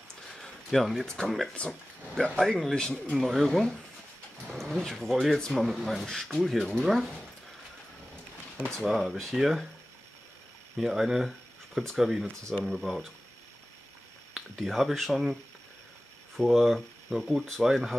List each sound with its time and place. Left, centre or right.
0.3 s a sound: centre
1.6 s speech: centre
8.7 s speech: centre
10.8 s speech: centre
14.6 s speech: centre
16.3 s speech: centre